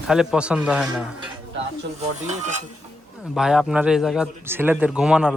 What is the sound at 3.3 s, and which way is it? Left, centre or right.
Speech, centre.